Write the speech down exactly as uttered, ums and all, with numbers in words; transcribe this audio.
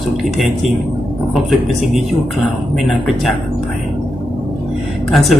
สุขที่แท้จริงเพราะความสุขเป็นสิ่งที่ชั่วคราวไม่นานก็จากไป การแส